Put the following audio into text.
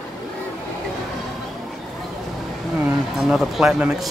Another Platinum